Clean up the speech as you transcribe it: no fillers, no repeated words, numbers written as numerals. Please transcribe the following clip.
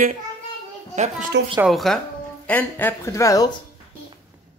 Heb gestofzogen en heb gedwijld.